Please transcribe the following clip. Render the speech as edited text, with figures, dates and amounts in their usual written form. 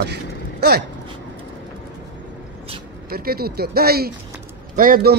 Dai! Perché tutto? Dai! Vai a.